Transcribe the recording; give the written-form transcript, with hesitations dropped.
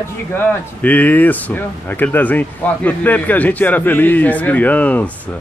Gigante. Isso, viu? Aquele desenho do tempo que a gente era feliz, criança.